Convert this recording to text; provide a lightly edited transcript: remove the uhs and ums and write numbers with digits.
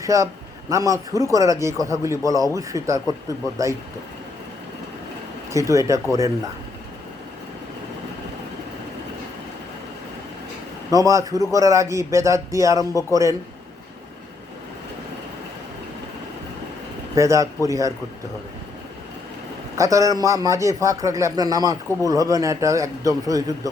সাহেব নামাজ শুরু করার আগে এই কথাগুলি বলা অবশ্যই তার কর্তব্য, দায়িত্ব, কিন্তু এটা করেন না। নামাজ শুরু করার আগে বেদাত দিয়ে আরম্ভ করেন, বেদাত পরিহার করতে হবে। কাতারের মাঝে ফাঁক রাখলে আপনার নামাজ কবুল হবে না, এটা একদম সহিশুদ্ধ।